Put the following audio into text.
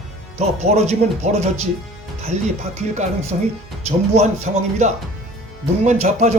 더 벌어지면 벌어졌지 달리 바뀔 가능성이 전무한 상황입니다. 무능한 좌파.